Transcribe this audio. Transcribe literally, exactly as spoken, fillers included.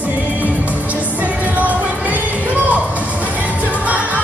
Just sing along with me. Come on. Look into my